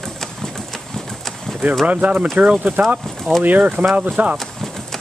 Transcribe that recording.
If it runs out of material at the top, all the air will come out of the top.